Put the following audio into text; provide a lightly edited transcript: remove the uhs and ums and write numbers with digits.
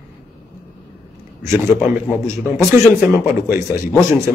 Je ne vais pas mettre ma bouche dedans parce que je ne sais même pas de quoi il s'agit. Moi, je ne sais.